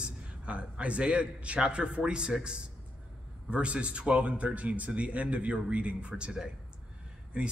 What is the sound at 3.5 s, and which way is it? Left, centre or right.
Speech, right.